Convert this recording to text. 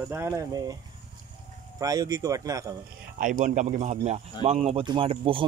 ප්‍රධාන මේ ප්‍රායෝගික වටිනාකම. අයිබෝන් ගමගේ මහත්මයා, මං ඔබතුමාට බොහොම.